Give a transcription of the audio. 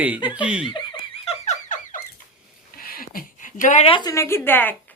কি? ডয়ারে আছে নাকি দেখ।